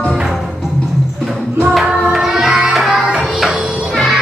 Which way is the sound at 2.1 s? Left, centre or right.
Centre.